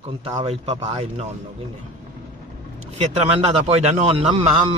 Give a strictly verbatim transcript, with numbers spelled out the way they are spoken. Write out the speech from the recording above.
Raccontava il papà e il nonno, quindi si è tramandata poi da nonna a mamma.